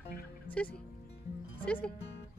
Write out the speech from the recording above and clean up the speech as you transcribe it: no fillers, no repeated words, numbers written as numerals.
Susie. Susie.